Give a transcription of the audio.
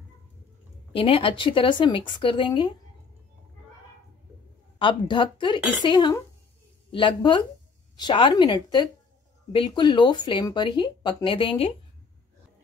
इन्हें अच्छी तरह से मिक्स कर देंगे। अब ढककर इसे हम लगभग 4 मिनट तक बिल्कुल लो फ्लेम पर ही पकने देंगे।